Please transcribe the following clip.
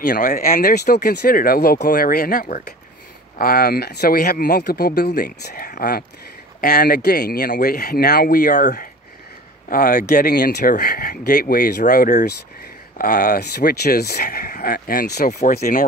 And they're still considered a local area network. So we have multiple buildings. And again, you know, now we are getting into gateways, routers, switches, and so forth in order.